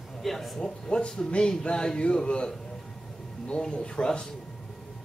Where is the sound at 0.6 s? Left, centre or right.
Left.